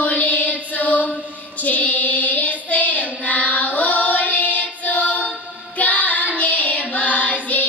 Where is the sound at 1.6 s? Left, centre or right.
Left.